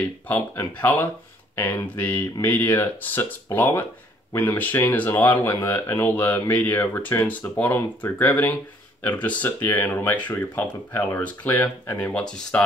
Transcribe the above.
Pump impeller and the media sits below it. When the machine is in idle and all the media returns to the bottom through gravity, it'll just sit there and it'll make sure your pump impeller is clear. And then once you start